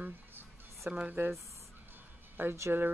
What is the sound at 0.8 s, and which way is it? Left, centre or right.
Speech, right.